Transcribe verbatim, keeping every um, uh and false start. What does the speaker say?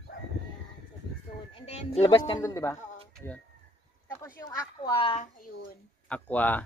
Ayan, sa Big Stone. And then, yung- Labas niyan dun, di ba? Oo. Ayun. Tapos yung aqua, ayun. Aqua.